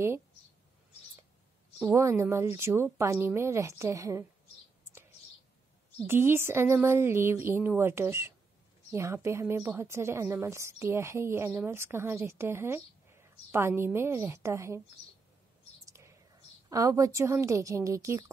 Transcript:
वो एनिमल जो पानी में रहते हैं। These animal live in water. यहाँ पे हमें बहुत सारे एनिमल्स दिया है। ये एनिमल्स कहाँ रहते हैं? पानी में रहता है। आओ बच्चों, हम देखेंगे कि।